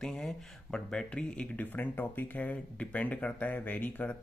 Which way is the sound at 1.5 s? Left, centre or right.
Left.